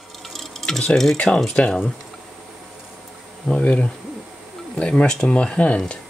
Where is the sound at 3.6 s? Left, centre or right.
Left.